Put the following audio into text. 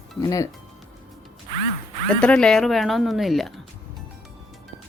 അങ്ങനെ എത്ര ലെയർ വേണമെന്നൊന്നുമില്ല.